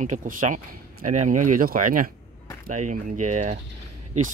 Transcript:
Trong cuộc sống anh em nhớ giữ sức khỏe nha. Đây mình về.